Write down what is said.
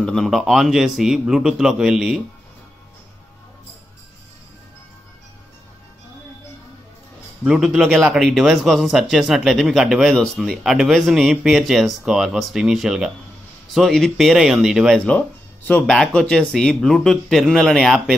ఉంటుందన్నమాట. ఆన్ చేసి బ్లూటూత్లోకి వెళ్ళి అక్కడ ఈ డివైస్ కోసం సెర్చ్ చేసినట్లయితే మీకు ఆ డివైస్ వస్తుంది. ఆ డివైస్ని పేర్ చేసుకోవాలి ఫస్ట్ ఇనీషియల్గా. సో ఇది పేర్ అయ్యి ఉంది ఈ డివైస్లో. సో బ్యాక్ వచ్చేసి బ్లూటూత్ టెర్మినల్ అనే యాప్.